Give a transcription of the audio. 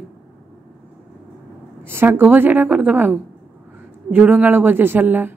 ଶାଗ ଭଜାଟା କରିଦେବା। ଆଉ ଝୁଡ଼ଙ୍ଗ ଆଳୁ ଭଜା ସରିଲା।